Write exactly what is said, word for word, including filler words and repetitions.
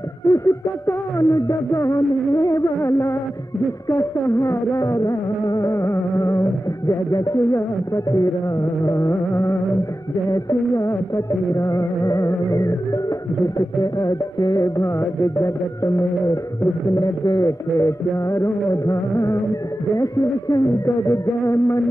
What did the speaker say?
उसका कौन डबोने वाला, जिसका सहारा राम। जय जय सियापति राम, जय सियापति राम। जिसके अच्छे भाग जगत में उसने देखे चारों धाम। जय शिव शंकर जय मन।